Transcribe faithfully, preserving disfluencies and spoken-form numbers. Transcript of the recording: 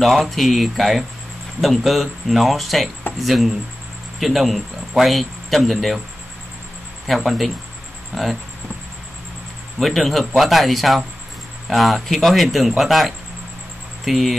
Đó thì cái động cơ nó sẽ dừng chuyển động quay chậm dần đều theo quán tính. Đấy. Với trường hợp quá tải thì sao? À, khi có hiện tượng quá tải thì.